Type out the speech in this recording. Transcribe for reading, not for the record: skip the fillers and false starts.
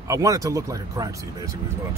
I want it to look like a crime scene, basically, is what I'm